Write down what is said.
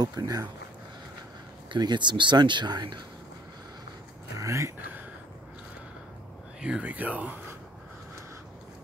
Open now. Gonna get some sunshine. All right. Here we go.